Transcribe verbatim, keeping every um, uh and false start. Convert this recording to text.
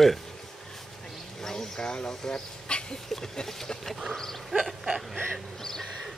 Lẩu cá lẩu tuét.